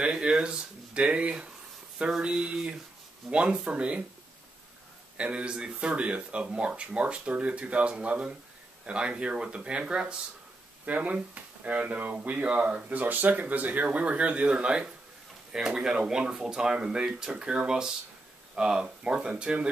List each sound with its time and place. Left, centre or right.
0.0 s speech: centre
5.1 s speech: right
12.4 s speech: right
12.9 s speech: right